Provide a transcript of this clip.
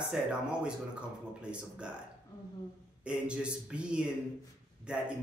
Said, I'm always going to come from a place of God. And just being that.